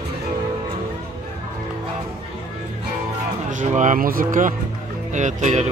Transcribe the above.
Живая музыка. Это я люблю.